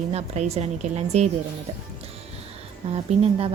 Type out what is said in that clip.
പ്രൈസിലാണ് എനിക്കെല്ലാം ചെയ്തു തരുന്നത്. പിന്നെന്താ.